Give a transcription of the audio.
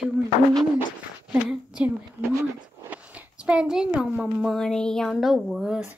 To it was, back to it was. Spending all my money on the worst.